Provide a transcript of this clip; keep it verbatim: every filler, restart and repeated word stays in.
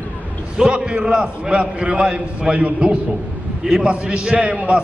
В сотый раз мы открываем свою душу и посвящаем вас.